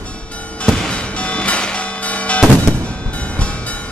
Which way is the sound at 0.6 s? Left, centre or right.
Centre.